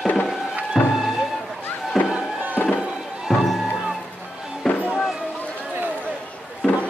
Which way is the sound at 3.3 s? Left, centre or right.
Centre.